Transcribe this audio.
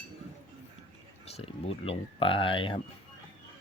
ใส่บูทลงไปครับ